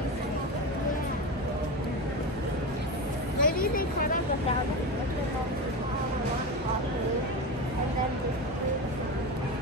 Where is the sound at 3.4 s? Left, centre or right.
Left.